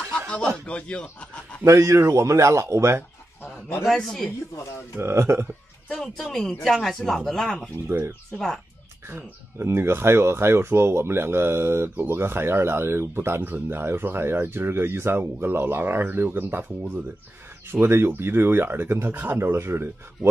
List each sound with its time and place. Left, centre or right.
0.7 s speech: centre
1.6 s speech: right
3.8 s speech: centre
4.9 s speech: right
5.9 s speech: centre
7.9 s speech: right
8.3 s speech: centre
9.1 s speech: right